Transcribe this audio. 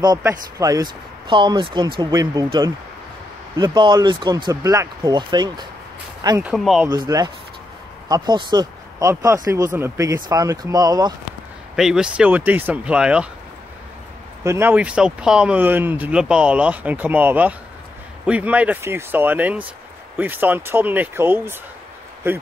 Our best players, Palmer's gone to Wimbledon, Labala's gone to Blackpool, I think, and Kamara's left. I personally wasn't the biggest fan of Kamara, but he was still a decent player. But now we've sold Palmer and Labala and Kamara. We've made a few signings. We've signed Tom Nichols, who